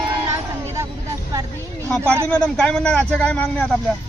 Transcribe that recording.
नाव संगीता गुरुदास पारधी. हा, पारधी मॅडम, काय म्हणणार? आजच्या काय मागण्या आहेत आपल्या?